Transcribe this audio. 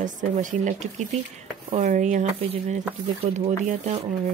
बस मशीन लग चुकी थी और यहाँ पे जो मैंने सब चीज़ों को धो दिया था और।